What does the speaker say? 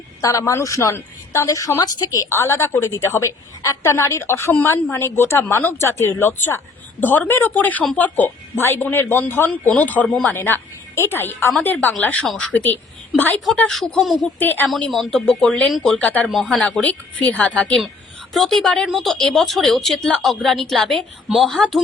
তারা মানুষ নন, তাদের সমাজ থেকে আলাদা করে দিতে হবে। একটা নারীর অসম্মান মানে গোটা মানব জাতির লজ্জা। ধর্মের ওপরে সম্পর্ক, ভাই বোনের বন্ধন কোনো ধর্ম মানে না। এটাই আমাদের বাংলার সংস্কৃতি। ভাইফোঁটার শুভ মুহূর্তে এমনই মন্তব্য করলেন কলকাতার মহানাগরিক ফিরহাদ হাকিম। প্রতিবারের মতো এবছরেও চেতলা অগ্রণী ক্লাবে মহা।